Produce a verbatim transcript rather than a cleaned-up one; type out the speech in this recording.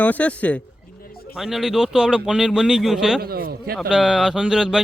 હશે જ છે. ફાઇનલી દોસ્તો, આપણે પનીર બની ગયું છે. આપણે આ સંદ્રતભાઈ.